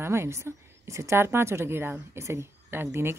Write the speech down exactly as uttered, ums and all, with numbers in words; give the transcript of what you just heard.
हेर्नुहोस् त, यसरी चार पाँचवटा गेडाहरू यसरी राखिदिने।